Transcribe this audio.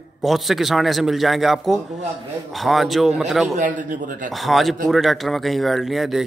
बहुत से किसान ऐसे मिल जाएंगे आपको, हाँ जो मतलब, हाँ जी पूरे ट्रैक्टर में कहीं वेल्ड नहीं है। देख।